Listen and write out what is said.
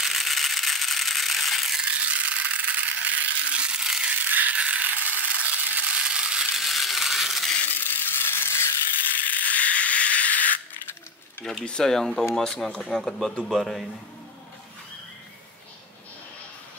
Nggak bisa yang Thomas ngangkat-ngangkat batu bara ini.